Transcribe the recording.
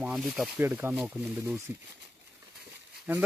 മാന്തി തപ്പിയെടുക്കാൻ നോക്കുന്നുണ്ട് ലൂസി. എന്താ?